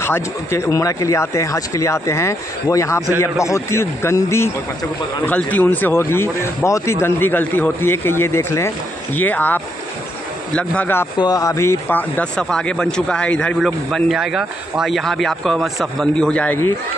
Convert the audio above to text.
हज के उम्रा के लिए आते हैं, हज के लिए आते हैं, वो यहाँ पर ये बहुत ही गंदी गलती उनसे होगी, बहुत ही गंदी गलती होती है कि ये देख लें, ये आप लगभग आपको अभी 5-10 सफ़ आगे बन चुका है, इधर भी लोग बन जाएगा और यहाँ भी आपको सफ़ बंदी हो जाएगी।